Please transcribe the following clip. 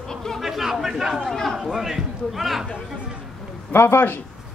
Va, va, Gilles.